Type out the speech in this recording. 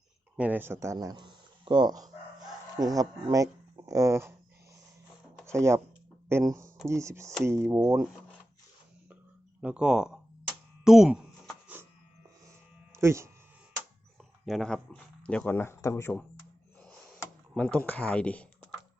ไม่ได้สตาร์ทนานก็ นี่ครับแม็ก ขยับเป็น 24 โวลต์ แล้วก็ ตุ้ม เฮ้ย เดี๋ยวนะครับ เดี๋ยวก่อนนะท่านผู้ชม มันต้องคลายดิ